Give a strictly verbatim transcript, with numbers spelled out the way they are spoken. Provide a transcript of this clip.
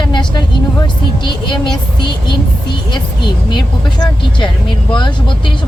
International University M S C in C S E. মেয়ের professional teacher. মেয়ের বয়স বত্রিশ।